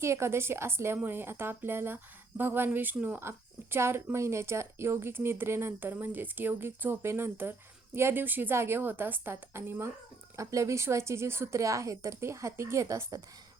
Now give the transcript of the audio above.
एकादशी असल्यामुळे आता आपल्याला भगवान विष्णू 4 महिन्याच्या योगिक निद्रेनंतर म्हणजेच की योगिक झोपेनंतर या दिवशी जागे होत असतात आणि मग आपल्या विश्वाची जी सूत्रे आहेत तर ती हाती घेत असतात.